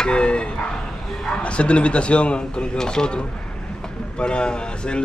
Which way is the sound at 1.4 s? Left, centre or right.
Left.